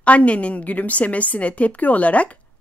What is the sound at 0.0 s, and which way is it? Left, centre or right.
Speech, left.